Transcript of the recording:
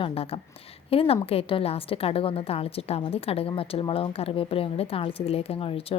ഉണ്ടാക്കാം. ഇനി നമുക്ക് ഏറ്റവും ലാസ്റ്റ് കടുകൊന്ന് താളിച്ചിട്ടാൽ മതി. കടുകും വറ്റൽമുളകും കറിവേപ്പിലയും കൂടി താളിച്ചതിലേക്ക് അങ്ങ് ഒഴിച്ച്.